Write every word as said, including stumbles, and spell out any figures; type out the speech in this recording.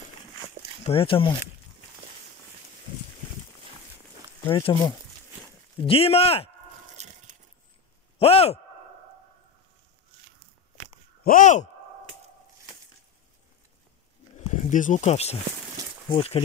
Поэтому, поэтому... Дима! Оу! Оу! Без лукавства. Вот.